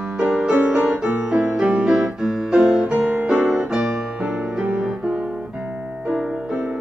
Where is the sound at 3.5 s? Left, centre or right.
Centre.